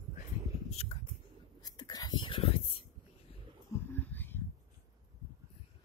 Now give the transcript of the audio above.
Немножко фотографировать. Ой.